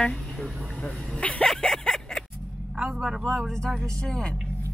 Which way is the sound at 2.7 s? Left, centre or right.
Centre.